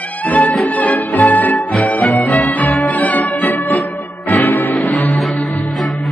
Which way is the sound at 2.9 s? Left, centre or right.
Left.